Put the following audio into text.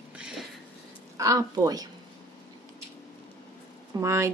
Apoi, mai